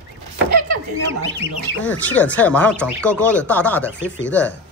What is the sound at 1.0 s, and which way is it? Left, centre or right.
Speech, right.